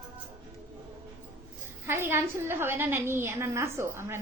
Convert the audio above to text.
খালি গান শুনলে হবে না নানি, না নাচো আমরা।